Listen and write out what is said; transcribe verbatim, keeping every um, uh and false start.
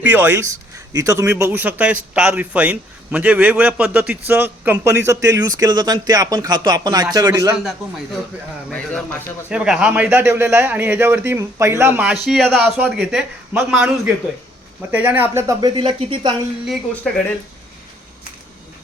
P oils इथं तुम्ही बघू शकताय, स्टार रिफाईन, म्हणजे वेगवेगळ्या पद्धतीचं कंपनीचं तेल यूज केलं जातं आणि ते आपण खातो आपण आजच्या घडीला. दाखव मैद्यावर मैद्यावर माशा. हे बघा, हा मैदा ठेवलेला आहे आणि ह्याच्यावरती पहिला माशी याचा आस्वाद घेते, मग माणूस घेतोय. मग त्याच्याने आपल्या तब्येतीला किती चांगली गोष्ट घडेल.